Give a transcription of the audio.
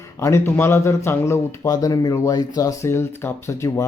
आणि तुम्हाला जर चांगलं उत्पादन मिळवायचं असेल, कापसाची वाढ.